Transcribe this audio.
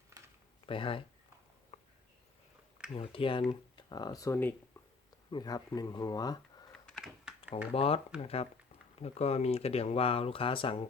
ไปให้ หัวเทียน โซนิก นะครับหนึ่งหัว ของบอสนะครับ แล้วก็มีกระเดื่องวาล์วลูกค้าสั่ง